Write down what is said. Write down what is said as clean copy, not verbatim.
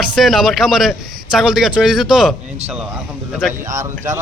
আসছেন আমার খামারে ছাগল দিকে চলে দিয়েছে তো? ইনশাআল্লাহ, আলহামদুলিল্লাহ ভাই। আর যারা